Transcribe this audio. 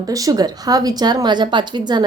sugar. हा विचार माझ्या पाचवीत जाणाऱ्या.